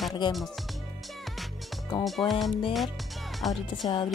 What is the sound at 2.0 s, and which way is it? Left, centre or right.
Speech, centre.